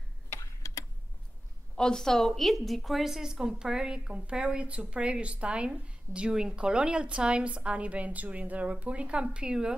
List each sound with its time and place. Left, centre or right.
1.8 s a woman's voice: centre